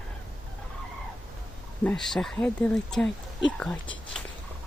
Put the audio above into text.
Наші шахеди летять і качечки.